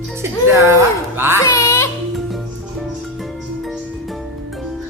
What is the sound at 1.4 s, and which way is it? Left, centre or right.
Music, centre.